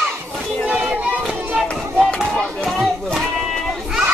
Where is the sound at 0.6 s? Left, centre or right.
Centre.